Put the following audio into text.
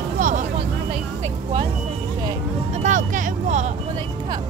What? You want one of those sink ones, don't you? About getting what? One of those cups.